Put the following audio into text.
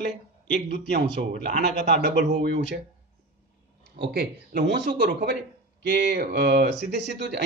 એટલે એક દૂતિયાંશ હોવું, એટલે આના કરતાં ડબલ હોવું એવું છે. ઓકે, એટલે હું શું કરું ખબર છે કે સીધે સીધું જ.